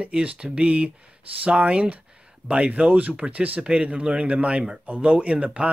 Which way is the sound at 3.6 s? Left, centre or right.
Right.